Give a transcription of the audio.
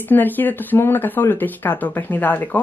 Στην αρχή δεν το θυμόμουν καθόλου ότι έχει κάτω παιχνιδάδικο.